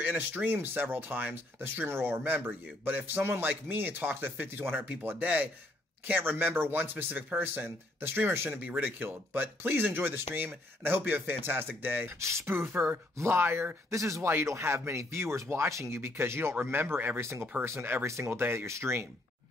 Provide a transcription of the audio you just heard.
In a stream several times, the streamer will remember you. But if someone like me talks to 50 to 100 people a day, can't remember one specific person, the streamer shouldn't be ridiculed. But please enjoy the stream, and I hope you have a fantastic day. Spoofer, liar, this is why you don't have many viewers watching you, because you don't remember every single person every single day that you stream.